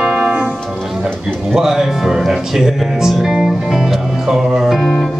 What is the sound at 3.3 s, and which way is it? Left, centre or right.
Music, centre.